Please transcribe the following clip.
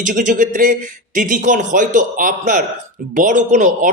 কিছু কিছু ক্ষেত্রে তিথিক্ষণ হয়তো আপনার বড় কোনো।